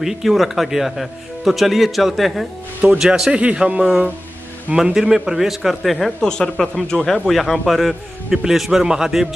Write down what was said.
ही क्यों रखा गया है। तो चलिए चलते हैं। तो जैसे ही हम मंदिर में प्रवेश करते हैं तो सर्वप्रथम जो है वो यहाँ पर पिपलेश्वर महादेव